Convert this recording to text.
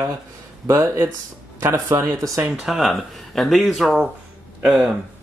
But it's kind of funny at the same time. And these are